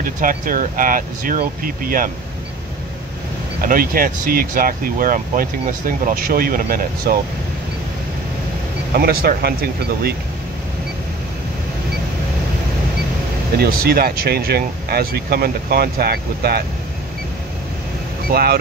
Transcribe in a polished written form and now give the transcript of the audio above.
Detector at 0 ppm. I know you can't see exactly where I'm pointing this thing, but I'll show you in a minute. So I'm going to start hunting for the leak. And you'll see that changing as we come into contact with that cloud.